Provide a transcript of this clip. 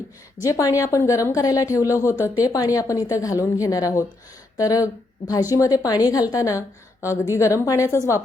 जे पाणी आपण गरम करायला ठेवलं होतं ते पाणी आपण इथं घालून घेणार आहोत. तर भाजीमध्ये पाणी घालताना अगदी गरम पाण्याचाच वापर.